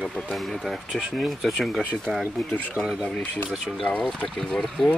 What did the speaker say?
Potem nie tak jak wcześniej. Zaciąga się tak jak buty w szkole dawniej się zaciągało w takim worku.